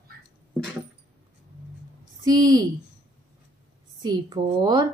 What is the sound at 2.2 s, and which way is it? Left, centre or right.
Speech, centre.